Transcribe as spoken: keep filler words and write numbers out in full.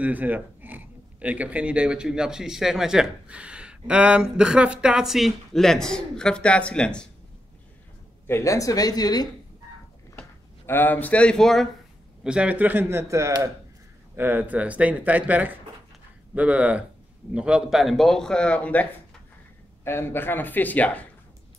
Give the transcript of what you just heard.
Dus, ja, ik heb geen idee wat jullie nou precies tegen mij zeggen. Um, de gravitatielens. Gravitatielens. Oké, lenzen weten jullie. Um, stel je voor, we zijn weer terug in het, uh, het uh, stenen tijdperk. We hebben nog wel de pijl en boog uh, ontdekt. En we gaan een vis jagen.